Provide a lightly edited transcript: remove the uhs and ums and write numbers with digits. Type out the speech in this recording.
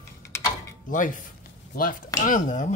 life left on them.